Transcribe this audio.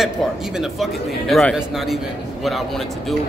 That part, even the fuck it then, that's not even what I wanted to do.